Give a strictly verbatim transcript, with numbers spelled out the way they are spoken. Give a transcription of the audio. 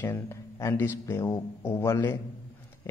And display overlay.